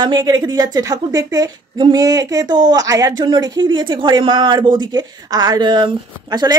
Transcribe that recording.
মেয়েকে রেখে দিয়ে যাচ্ছে ঠাকুর দেখতে। মেয়েকে তো আয়ার জন্য রেখেই দিয়েছে ঘরে মা আর বৌদিকে। আর আসলে।